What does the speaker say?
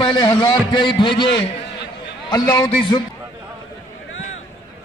پہلے 1000 روپے ہی بھیجے، اللہ اوندی۔